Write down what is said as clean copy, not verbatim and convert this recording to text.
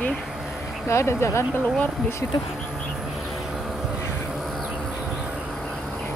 Nggak ada jalan keluar di situ.